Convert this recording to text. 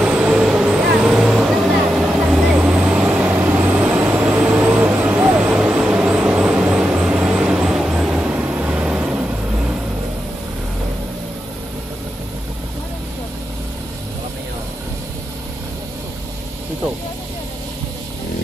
Itu.